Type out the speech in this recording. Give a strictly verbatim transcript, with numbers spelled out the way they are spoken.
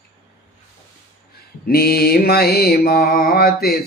నీ మహిమాతి.